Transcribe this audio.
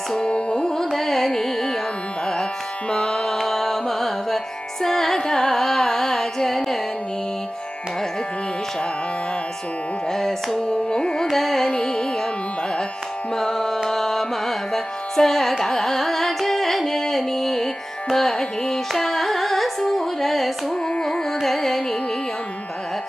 Sudani Amba Mamava Sada Janani Mahishasura Sudani Amba Mamava Sada Janani Mahishasura Sudani Amba.